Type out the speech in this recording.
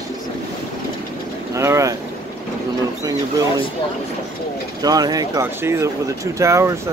All right, the little finger building. John Hancock, see with the two towers?